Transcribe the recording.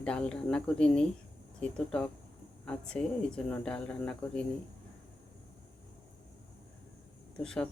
ডাল রান্না করিনি, যেহেতু টক আছে এই জন্য ডাল রান্না করিনি। তো সব।